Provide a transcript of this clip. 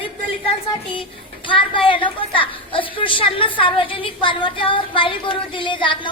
गरीब दलितांसाठी फार भयानक होता. अस्पृश्यांना सार्वजनिक पाणवठ्यावर पाणी भरू दिले जात.